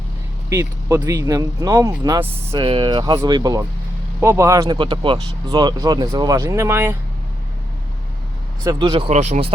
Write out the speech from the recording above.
Під подвійним дном в нас газовий балон. По багажнику також жодних зауважень немає. Все в дуже хорошому стані.